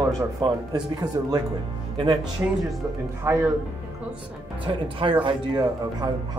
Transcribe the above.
Colors are fun is because they're liquid, and that changes the entire idea of how